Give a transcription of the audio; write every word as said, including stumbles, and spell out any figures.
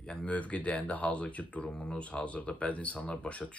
Yəni mövqe deyəndə hazırki durumunuz, hazırda bəzi insanlar başa